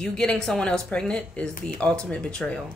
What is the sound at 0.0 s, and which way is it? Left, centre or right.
Speech, centre.